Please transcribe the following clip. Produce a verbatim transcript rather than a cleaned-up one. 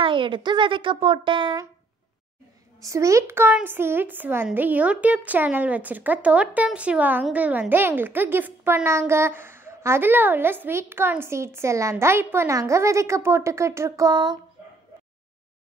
நான் எடுத்து விதைக்க போட்டேன். Sweet corn seeds வந்து யூடியூப் சேனல் வச்சுருக்க தோட்டம் சிவா அங்கிள் வந்து எங்களுக்கு கிஃப்ட் பண்ணாங்க. அதில் உள்ள sweet corn seeds எல்லாம் தான் இப்போ நாங்கள் விதைக்க போட்டுக்கிட்டு இருக்கோம்.